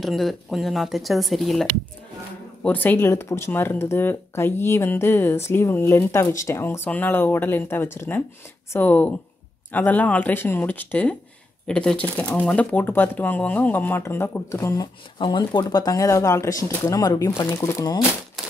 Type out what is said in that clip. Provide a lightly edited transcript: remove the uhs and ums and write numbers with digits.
இருந்தது. கொஞ்சம் நான் தைச்சது சரியில்லை, ஒரு சைடில் இழுத்து பிடிச்ச மாதிரி இருந்தது. கை வந்து ஸ்லீவ் லென்த்தாக வச்சுட்டேன், அவங்க சொன்ன அளவோட லென்த்தாக வச்சுருந்தேன். ஸோ அதெல்லாம் ஆல்ட்ரேஷன் முடிச்சுட்டு எடுத்து வச்சுருக்கேன். அவங்க வந்து போட்டு பார்த்துட்டு வாங்குவாங்க, அவங்க அம்மாட்ட இருந்தால் கொடுத்துடணும். அவங்க வந்து போட்டு பார்த்தாங்க, ஏதாவது ஆல்ட்ரேஷன் இருக்குதுன்னா மறுபடியும் பண்ணி கொடுக்கணும்.